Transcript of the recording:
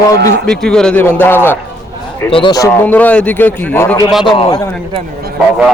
বিক্রি করে দেবেন, দেখা যাক। তো দর্শক বন্ধুরা, এদিকে কি, এদিকে বাদাম।